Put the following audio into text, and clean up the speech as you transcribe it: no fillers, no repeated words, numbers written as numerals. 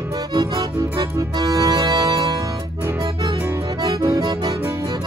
(no speech)